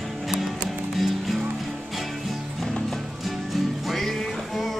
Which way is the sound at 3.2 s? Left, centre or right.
Centre.